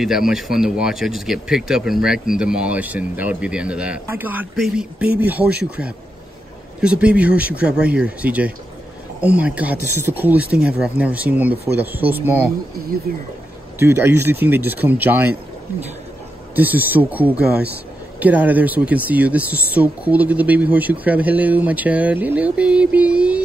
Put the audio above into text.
That much fun to watch. I'd just get picked up and wrecked and demolished, and that would be the end of that. My God, baby, baby horseshoe crab. There's a baby horseshoe crab right here, CJ. Oh my God, this is the coolest thing ever. I've never seen one before. They're so small. Me either. Dude, I usually think they just come giant. This is so cool, guys. Get out of there so we can see you. This is so cool. Look at the baby horseshoe crab. Hello, my child. Hello, baby.